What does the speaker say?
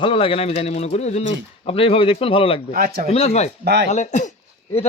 ভালো লাগে না আমি জানি মনে করি, ওই জন্য আপনি এইভাবে দেখবেন ভালো লাগবে। আচ্ছা ভাই, মিনাজ ভাই, ভাই। তাহলে এটা।